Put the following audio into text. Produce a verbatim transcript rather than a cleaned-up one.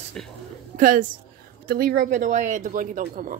Because with the lead rope in the way, the blanket don't come off.